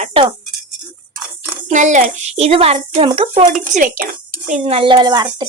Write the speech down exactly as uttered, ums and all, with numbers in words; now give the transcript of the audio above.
കേട്ടോ. നല്ലപോലെ ഇത് വറുത്ത് നമുക്ക് പൊടിച്ച് വെക്കണം. ഇത് നല്ലപോലെ വറുത്തിട്ട്.